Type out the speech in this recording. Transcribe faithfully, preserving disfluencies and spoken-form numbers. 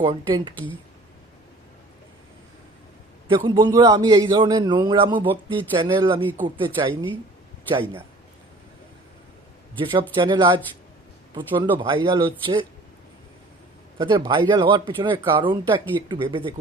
Content কি? দেখুন বন্ধুরা, আমি এই ধরনের নোংরামো ভর্তি চ্যানেল আমি করতে চাইনি, চাই না। যেসব চ্যানেল আজ প্রচণ্ড ভাইরাল হচ্ছে, তাদের ভাইরাল হওয়ার পেছনে কারণটা কি একটু ভেবে দেখুন।